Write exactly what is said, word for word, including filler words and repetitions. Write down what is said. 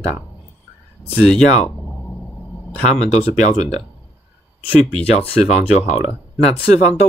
大，只要它们都是标准的，去比较次方就好了。那次方都。